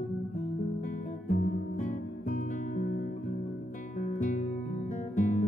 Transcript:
(no speech)